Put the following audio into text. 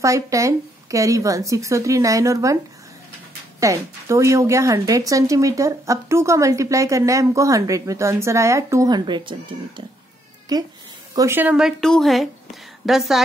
5 10 carry 1, 6 और 3 9 और 1 10, तो ये हो गया 100 सेंटीमीटर। अब 2 का मल्टीप्लाई करना है हमको 100 में, तो आंसर आया 200 centimetre. Okay, question number 2 है, द